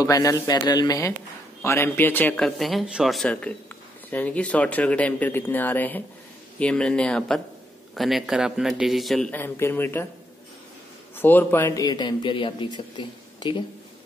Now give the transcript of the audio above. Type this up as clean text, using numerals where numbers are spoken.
Panel parallel में है और एम्पियर चेक करते हैं शॉर्ट सर्किट, यानी कि short circuit ampere कितने आ रहे हैं। ये मैंने यहाँ पर कनेक्ट करा अपना digital ampere metre, 4.8 ampere ये आप देख सकते हैं, ठीक है।